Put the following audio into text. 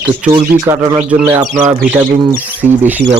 তো চর্বি কাটানোর জন্য আপনারা ভিটামিন সি বেশি।